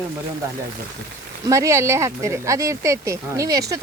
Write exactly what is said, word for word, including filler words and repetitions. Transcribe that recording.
ಮರಿ ಒಂದು ಅಲ್ಲೇ ಹಾಕಿ ಬರ್ತೀವಿ. ಮರಿ ಅಲ್ಲೇ ಹಾಕ್ತೀರಿ, ಅದು ಇರ್ತೈತಿ. ನೀವು ಎಷ್ಟು.